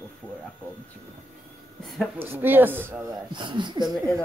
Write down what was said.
Before I come through. So Space. So mi end